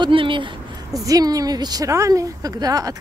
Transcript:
Холодными зимними вечерами, когда